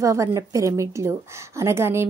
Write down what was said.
వర్ణ పిరమిడ్లు అనగానే.